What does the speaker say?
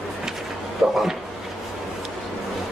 طبعا.